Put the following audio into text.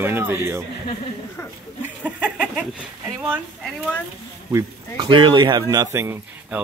Doing a video. Anyone? Anyone? We clearly have nothing else.